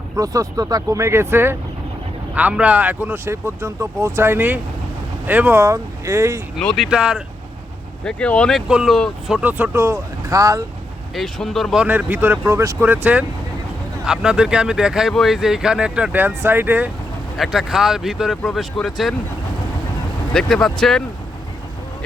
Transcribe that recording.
প্রশস্ততা কমে গেছে, আমরা এখনও সেই পর্যন্ত পৌঁছাইনি। এবং এই নদীটার থেকে অনেকগুলো ছোট ছোট খাল এই সুন্দরবনের ভিতরে প্রবেশ করেছেন। আপনাদেরকে আমি দেখাইবো, এই যে এখানে একটা ড্যান সাইডে একটা খাল ভিতরে প্রবেশ করেছেন, দেখতে পাচ্ছেন।